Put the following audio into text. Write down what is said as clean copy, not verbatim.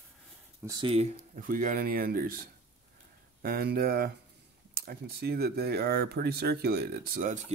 And see if we got any enders. And I can see that they are pretty circulated, so that's good.